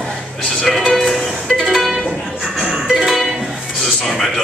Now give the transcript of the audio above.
This is a song by